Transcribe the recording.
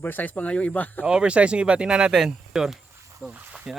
Oversize pa nga yung iba. Oversize yung iba. Tingnan natin. Sure. Oh.